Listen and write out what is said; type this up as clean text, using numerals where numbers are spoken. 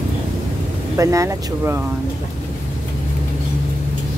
Banana turon.